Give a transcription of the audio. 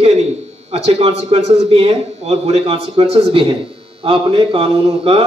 नहीं, अच्छे कॉन्सिक्वेंसेस भी हैं और बुरे कॉन्सिक्वेंसेस भी हैं। आपने कानूनों का।